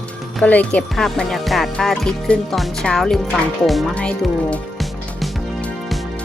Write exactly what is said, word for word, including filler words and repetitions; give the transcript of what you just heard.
ก็เลยเก็บภาพบรรยากาศพระอาทิตย์ขึ้นตอนเช้าริมฝั่งโขงมาให้ดู